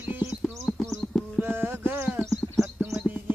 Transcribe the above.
तू कुरकुर ग आतमध्ये.